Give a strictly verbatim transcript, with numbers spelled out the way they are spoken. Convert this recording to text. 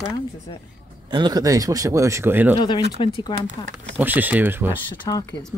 Grams, is it? And look at these. What's it? What else you got here? Look. No, they're in twenty gram packs. What's this here as well? That's shiitakes.